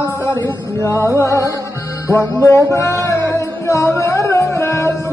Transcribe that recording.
Acariciada cuando venga de regreso.